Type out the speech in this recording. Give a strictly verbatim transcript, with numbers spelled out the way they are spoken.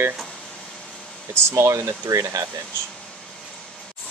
It's smaller than the three and a half inch.